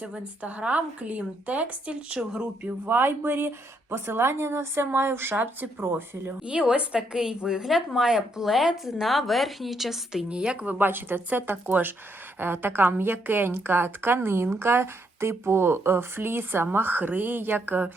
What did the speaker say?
В інстаграм Клім Текстиль чи в групі в Вайбері. Посилання на все маю в шапці профілю. І ось такий вигляд має плед на верхній частині. Як ви бачите, це також така м'якенька тканинка, типу фліса махри, як